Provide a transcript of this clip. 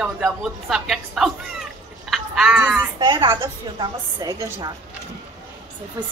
Amor, não sabe o que é que está. Desesperada, filho. Eu tava cega já. Você foi.